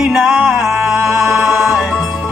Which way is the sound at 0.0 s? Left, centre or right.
Centre.